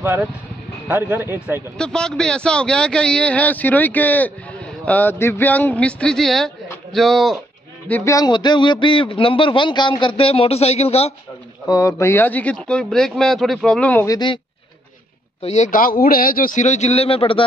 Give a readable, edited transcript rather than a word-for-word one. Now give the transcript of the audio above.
भारत, हर घर एक साइकिल। इत्तेफाक भी ऐसा हो गया है कि ये है सिरोही के दिव्यांग मिस्त्री जी है, जो दिव्यांग होते हुए भी नंबर 1 काम करते हैं मोटरसाइकिल का। और भैया जी की कोई ब्रेक में थोड़ी प्रॉब्लम हो गई थी, तो ये गांव उड़ है जो सिरोही जिले में पड़ता है।